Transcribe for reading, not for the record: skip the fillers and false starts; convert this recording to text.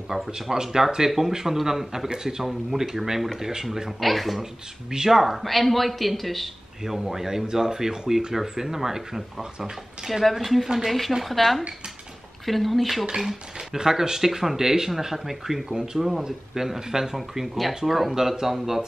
Coverage. Zeg maar, als ik daar twee pompjes van doe, dan heb ik echt zoiets van, moet ik hiermee? Moet ik de rest van mijn lichaam ook doen? Het is bizar. Maar en mooi tint dus. Heel mooi. Ja, je moet wel even je goede kleur vinden, maar ik vind het prachtig. Oké, we hebben dus nu foundation opgedaan. Ik vind het nog niet shocking. Nu ga ik een stick foundation en daar ga ik mee cream contour. Want ik ben een fan van cream contour. Ja, omdat het dan wat